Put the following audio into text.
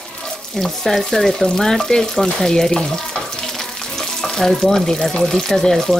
En salsa de tomate con tallarín. Albóndigas, bolitas de albóndigas.